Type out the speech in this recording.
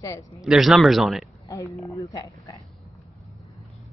Says maybe. There's numbers on it. Oh, okay.